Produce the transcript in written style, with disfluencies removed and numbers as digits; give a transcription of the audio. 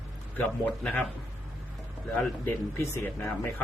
เกือบหมดนะครับ เหลือเด่นพิเศษนะครับไม่เข้า